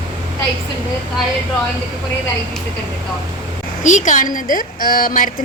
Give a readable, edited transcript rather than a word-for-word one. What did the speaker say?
Types ഉണ്ട്. താഴെ drawing ഒക്കെ കുറേ വെറൈറ്റീസ് ഒക്കെ ഉണ്ട് കേട്ടോ. ഈ കാണുന്നത് മരത്തിന്.